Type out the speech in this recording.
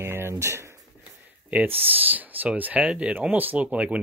And it's, so his head, it almost looked like when